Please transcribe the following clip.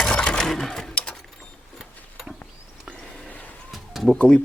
Бо коли